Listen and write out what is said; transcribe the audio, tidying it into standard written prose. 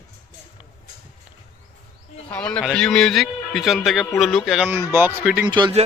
সামান্য পিউ মিউজিক, পিছন থেকে পুরো লুক। এখন বক্স ফিটিং চলছে।